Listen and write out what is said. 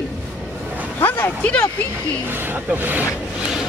هذا تيرا بيكي.